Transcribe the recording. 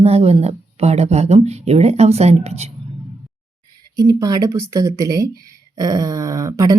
എന്ന പാഠഭാഗം ഇവിടെ അവസാനിപ്പിച്ചു. ഇനി പാഠപുസ്തകത്തിലെ പഠന.